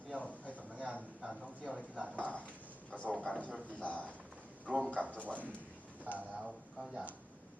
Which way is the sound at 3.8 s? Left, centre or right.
Left.